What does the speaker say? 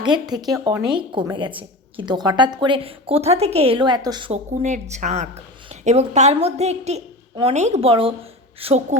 আগের থেকে অনেক কমে গেছে। কিন্তু হঠাৎ করে কোথা থেকে এলো এত শকুনের ঝাঁক, এবং তার মধ্যে একটি অনেক বড় শকুন।